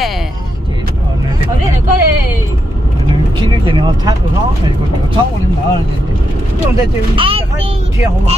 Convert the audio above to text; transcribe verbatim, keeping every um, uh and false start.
Khi nó chỉ nó thắt của nó này còn nó thắt lên đó là nhưng mà đây chỉ thiên.